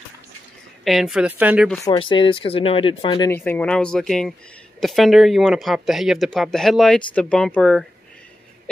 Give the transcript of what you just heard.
And for the fender, before I say this, because I know I didn't find anything when I was looking, the fender, you have to pop the headlights, the bumper,